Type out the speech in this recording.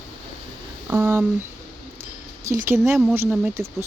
Тільки не можна мити в